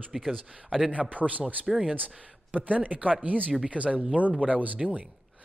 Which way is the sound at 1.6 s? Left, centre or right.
Centre.